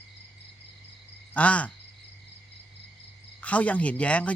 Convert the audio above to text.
เขายังเห็นแย้งเขา